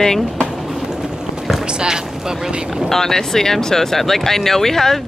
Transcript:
We're sad, but we're leaving. Honestly, I'm so sad. Like, I know we have